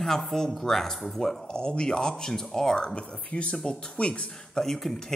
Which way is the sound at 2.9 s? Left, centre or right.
Left.